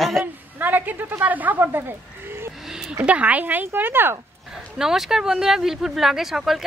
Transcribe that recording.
নাহলে কিন্তু তোমার ধাপড় দেবে। একটু হাই হাই করে দাও। নমস্কার বন্ধুরা, ভিলফুড ব্লগে সকলকে।